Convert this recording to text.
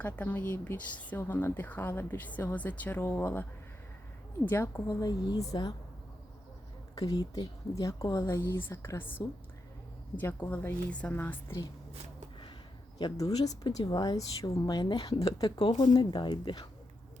Яка там її більш всього надихала, більш всього зачаровувала. І дякувала їй за квіти, дякувала їй за красу, дякувала їй за настрій. Я дуже сподіваюся, що в мене до такого не дійде.